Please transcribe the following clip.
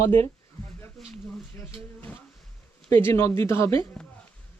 আমাদের পেজে নক দিতে হবে।